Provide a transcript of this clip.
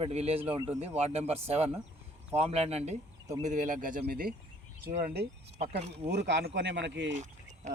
విలేజ్లో ఉంటుంది. Ward number 7 farm land అండి. 9,000 గజం ఇది. చూడండి, పక్క ఊరుకు ఆనుకొని మనకి.